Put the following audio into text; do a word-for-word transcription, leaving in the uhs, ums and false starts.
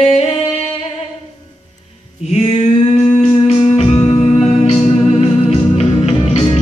You.